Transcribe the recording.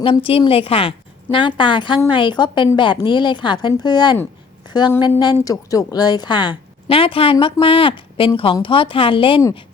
น้ำจิ้มเลยค่ะ หน้าตาข้างในก็เป็นแบบนี้เลยค่ะเพื่อนๆ เครื่องแน่นๆ จุกๆเลยค่ะ น่าทานมากๆ เป็นของทอดทานเล่น